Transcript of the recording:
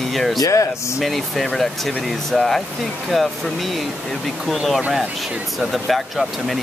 Years. Yes. I have many favorite activities. I think for me, it would be Kualoa Ranch. It's the backdrop to many